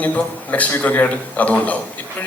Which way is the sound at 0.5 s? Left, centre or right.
Left.